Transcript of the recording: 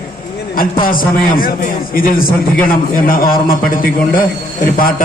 അല്പസമയം ഇതിൽ ശ്രദ്ധിക്കണം എന്ന് ഓർമ്മപ്പെടുത്തിക്കൊണ്ട് ഒരു പാട്ട്.